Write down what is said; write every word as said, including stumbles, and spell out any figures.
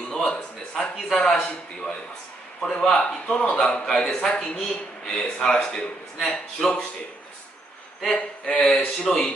のはですね、先ざらしって言われます。これは糸の段階で先に、えー、さらしているんですね。白くしているんです。で、えー、白い